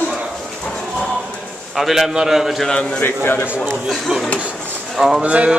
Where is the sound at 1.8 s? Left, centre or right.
Centre.